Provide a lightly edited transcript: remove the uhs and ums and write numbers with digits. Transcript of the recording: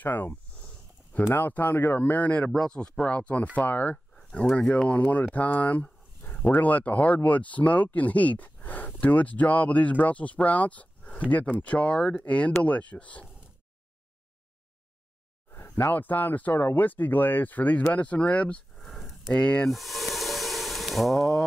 Home. So now it's time to get our marinated Brussels sprouts on the fire. And we're gonna go on one at a time. We're gonna let the hardwood smoke and heat do its job with these Brussels sprouts to get them charred and delicious. Now it's time to start our whiskey glaze for these venison ribs. And oh,